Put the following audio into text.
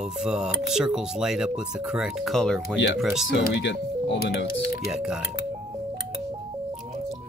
Of circles light up with the correct color when you press the... So we get all the notes. Yeah, got it.